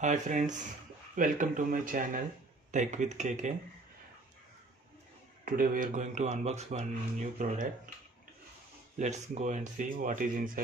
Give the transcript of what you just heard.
Hi friends, welcome to my channel Tech with KK. Today we are going to unbox one new product. Let's go and see what is inside.